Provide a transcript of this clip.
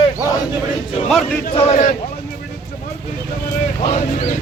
മർദ്ദിച്ചവരെ. വളഞ്ഞു പിടിച്ച് മർദ്ദിച്ചവരെ.